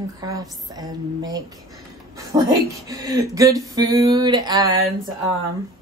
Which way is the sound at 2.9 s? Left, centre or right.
Centre.